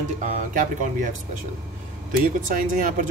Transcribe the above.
Capricorn, we have special. तो ये कुछ साइंस हैं यहाँ पर।